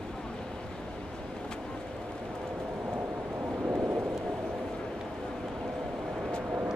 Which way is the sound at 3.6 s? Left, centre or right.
Right.